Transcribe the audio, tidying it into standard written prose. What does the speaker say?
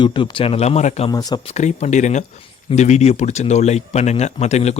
YouTube சேனலை மறக்காமல் subscribe பண்ணிடுங்க. இந்த வீடியோ பிடிச்சிருந்தோ லைக் பண்ணுங்கள், மற்றவங்களுக்கு.